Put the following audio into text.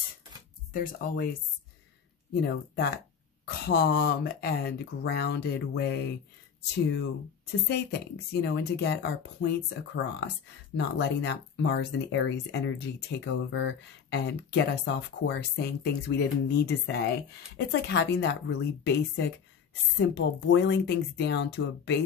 There's always, you know, that calm and grounded way to say things, you know, and to get our points across, not letting that Mars and Aries energy take over and get us off course, saying things we didn't need to say. It's like having that really basic, simple, boiling things down to a basic.